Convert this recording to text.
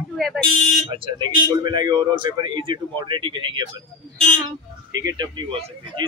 Doable. अच्छा, लेकिन कुल मिला के overall paper easy to moderate ही कहेंगे अपन। हाँ। ठीक है, टफ नहीं बोल सकते जी।